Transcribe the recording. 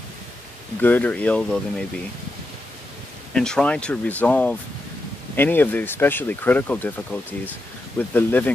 good or ill though they may be, and try to resolve any of the especially critical difficulties with the living.